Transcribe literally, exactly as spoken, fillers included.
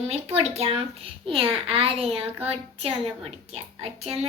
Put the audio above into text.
പൊടിക്കാം. ഞാൻ ആദ്യം ഞങ്ങൾക്ക് ഒച്ച ഒന്ന് പൊടിക്കാം. ഒച്ച ഒന്ന്.